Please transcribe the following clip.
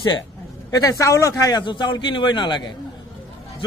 এতিয়া চাউলো খাই আছো, চাউল কিনিবই নালাগে।